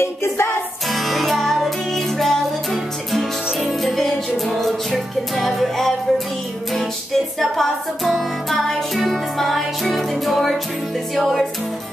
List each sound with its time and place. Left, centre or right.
0.0 s music: left
0.9 s music: centre
7.3 s music: centre